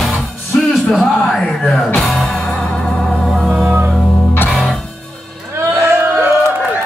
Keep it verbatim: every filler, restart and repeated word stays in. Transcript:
Sister Hyde.